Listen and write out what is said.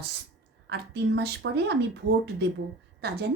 আর 3 মাস পরে আমি ভোট দেব, তা জানি।